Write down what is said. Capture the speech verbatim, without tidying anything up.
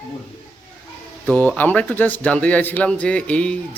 তো আমরা একটু জাস্ট জানতে চাইছিলাম যে এই।